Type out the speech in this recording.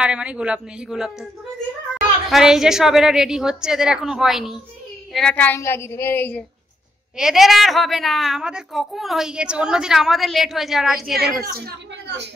আরে মানে গোলাপ নেই, গোলাপ তো। আর এই যে সব এরা রেডি হচ্ছে, এদের এখনো হয়নি, এরা টাইম লাগিয়ে দেবে। এই যে এদের আর হবে না, আমাদের কখন হয়ে গেছে, অন্যদিন আমাদের লেট হয়ে যায়, আর আজকে এদের হচ্ছে না।